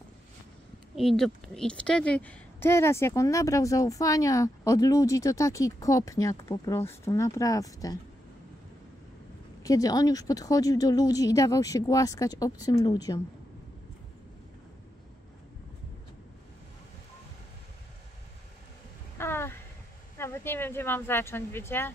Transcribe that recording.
I wtedy, teraz jak on nabrał zaufania od ludzi, to taki kopniak po prostu, naprawdę. Kiedy on już podchodził do ludzi i dawał się głaskać obcym ludziom. Ach, nawet nie wiem, gdzie mam zacząć, wiecie?